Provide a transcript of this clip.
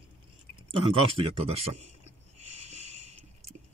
Vähän kastiketta tässä.